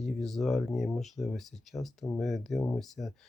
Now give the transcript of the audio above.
Візуальні можливості. Часто ми дивимося.